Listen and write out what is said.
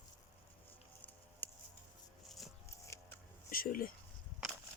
Şöyle.